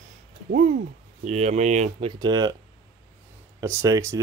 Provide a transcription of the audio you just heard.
Woo! Yeah, man, look at that. That's sexy.